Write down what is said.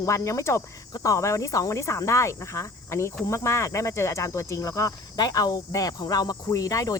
วันยังไม่จบก็ต่อไปวันที่ 2 วันที่ 3 ได้นะคะ อันนี้คุ้มมากๆ ได้มาเจออาจารย์ตัวจริง แล้วก็ได้เอาแบบของเรามาคุยได้โดย